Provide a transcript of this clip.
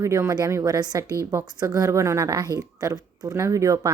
व्हिडिओमध्ये आम्ही वरससाठी बॉक्सचं घर बनवणार आहे, तर पूर्ण व्हिडिओ पहा.